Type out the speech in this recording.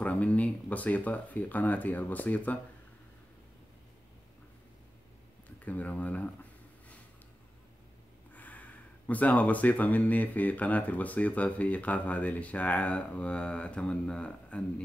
مني بسيطة في قناتي البسيطة. الكاميرا مالها. مساهمة بسيطة مني في قناتي البسيطة في إيقاف هذه الإشاعة، وأتمنى أن.